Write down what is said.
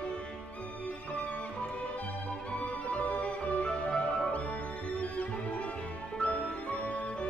(no speech)